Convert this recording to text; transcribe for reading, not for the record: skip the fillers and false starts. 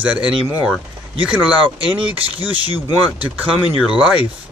That anymore. You can allow any excuse you want to come in your life.